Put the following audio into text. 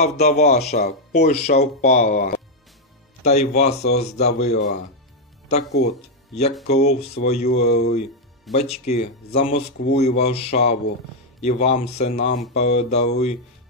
Правда ваша, Польща впала, та й вас роздавила. Так от, як кров свою лили батьки за Москву і Варшаву, і вам, синам, передали.